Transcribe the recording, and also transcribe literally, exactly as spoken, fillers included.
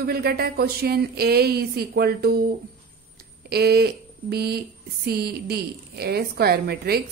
You will get a question A is equal to A B C D, a square matrix.